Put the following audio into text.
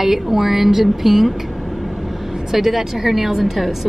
White, orange, and pink. So I did that to her nails and toes. So